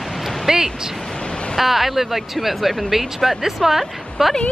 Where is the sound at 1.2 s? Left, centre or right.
Left.